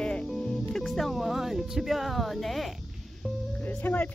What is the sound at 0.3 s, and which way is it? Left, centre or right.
Music, centre.